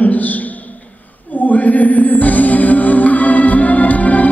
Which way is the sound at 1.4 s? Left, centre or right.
Left.